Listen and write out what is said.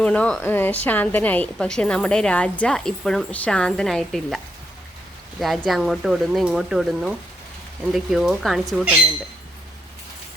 Bruno ശാന്തനായി. പക്ഷെ നമ്മുടെ രാജ ഇപ്പോഴും ശാന്തനായിട്ടില്ല. രാജ അങ്ങോട്ട് ഓടുന്നു, ഇങ്ങോട്ട് ഓടുന്നു, എന്തൊക്കെയോ കാണിച്ചു കൂട്ടുന്നുണ്ട്.